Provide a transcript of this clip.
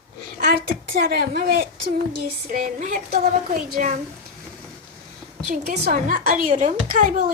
Artık tarağımı ve tüm giysilerimi hep dolaba koyacağım. Çünkü sonra arıyorum, kayboluyor.